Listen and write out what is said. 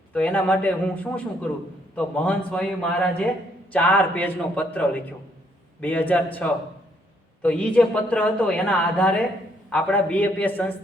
તો એના માટે હું શું શું કરું? તો મહંત સ્વામી મહારાજે 4 પેજનો પત્ર લખ્યો 2006. તો એ જે પત્ર હતો એના આધારે આપણા બીએપીએસ સંસ્થા.